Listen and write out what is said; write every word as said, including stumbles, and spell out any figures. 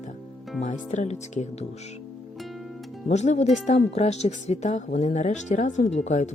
Майстра людських душ. Можливо, десь там, у кращих світах, вони нарешті разом блукають.